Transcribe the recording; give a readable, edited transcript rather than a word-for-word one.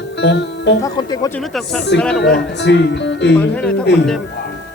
ถ้าคนเต็มเขาจะรู้จักอะไรลงเลย เปิดให้เลยถ้าคนเต็ม